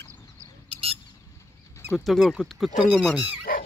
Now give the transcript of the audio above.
Kutto qo, kutto qo mara.